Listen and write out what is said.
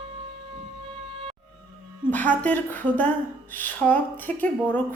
ভাতের ক্ষুধা সব থেকে বড়।